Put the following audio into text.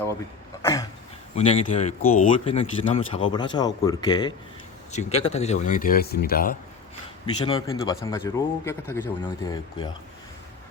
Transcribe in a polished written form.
작업이 운행이 되어 있고, 오일팬은 기존에 한번 작업을 하셔갖고 이렇게 지금 깨끗하게 잘 운영이 되어 있습니다. 미션 오일팬도 마찬가지로 깨끗하게 잘 운영이 되어 있고요.